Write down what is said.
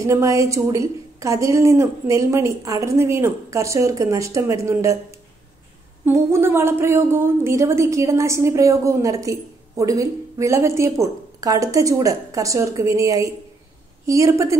കഠിനമായ ചൂടിൽ കതിരിൽ നിന്നും നെൽമണി അടർന്നു വീണും കർഷകർക്ക് നഷ്ടം വരുന്നുണ്ട്. 3 വളപ്രയോഗവും നിരവധി കീടനാശിനി പ്രയോഗവും നടത്തി. ഒടുവിൽ വിളവെത്തിയപ്പോൾ കടുത്ത ചൂട് കർഷകർക്ക് വിനയായി. ഈർപ്പത്തിന്.